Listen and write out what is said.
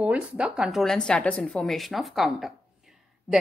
Holds the control and status information of counter. Then